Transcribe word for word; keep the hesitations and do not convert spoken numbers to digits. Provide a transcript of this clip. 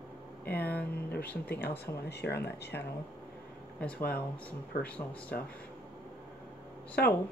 And there's something else I want to share on that channel as well, some personal stuff. So,